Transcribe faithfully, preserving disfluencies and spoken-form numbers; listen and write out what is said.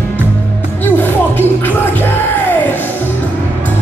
You fucking crackheads!